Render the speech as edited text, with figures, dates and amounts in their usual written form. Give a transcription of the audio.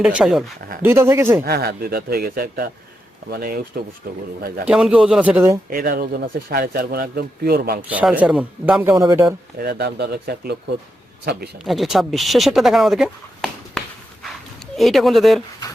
শাহিওয়াল। হ্যাঁ। দুই দাঁত হয়ে গেছে? হ্যাঁ, দুই দাঁত হয়ে গেছে। একটা মানে উষ্টপুষ্ট গরু ভাই। কেমন কি ওজন আছে এটাতে? এটার ওজন আছে 4.5 মণ, একদম পিওর মাংস। 4.5 মণ। দাম কেমন হবে এটার? এটার দাম দর রাখছে 1,26,000। 1,26,000। শেষেরটা দেখান আমাদেরকে। এইটা কোন জাতের?